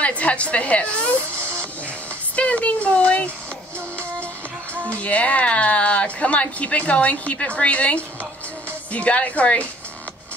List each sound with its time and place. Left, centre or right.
0.0 s a woman's voice: left
2.3 s speech: left
4.8 s a woman's voice: left